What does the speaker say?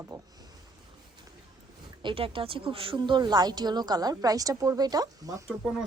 এটা একটা আছে খুব সুন্দর light yellow colour, প্রাইসটা পড়বে এটা মাত্র 1500।